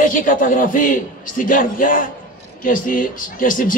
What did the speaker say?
Έχει καταγραφεί στην καρδιά και στην ψυχή.